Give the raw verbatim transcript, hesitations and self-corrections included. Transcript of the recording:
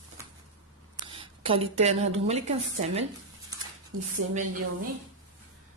Qualité. أنا هادو هما اللي كنستعمل الاستعمال اليومي.